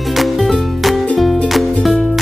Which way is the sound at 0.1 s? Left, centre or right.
Centre.